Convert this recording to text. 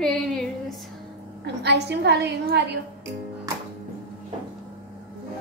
Really need this. Ice cream खा लो, ये खा रही हो।